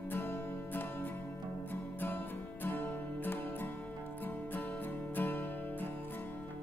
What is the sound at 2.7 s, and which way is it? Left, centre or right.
Music, left.